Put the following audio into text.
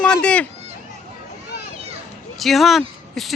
Dev. Cihan üstüne.